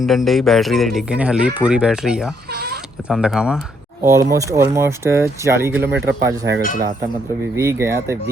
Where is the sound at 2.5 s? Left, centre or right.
Right.